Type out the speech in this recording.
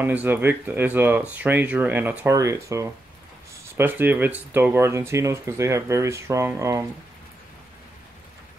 Is a victim, is a stranger and a target. So especially if it's Dogo Argentinos, because they have very strong.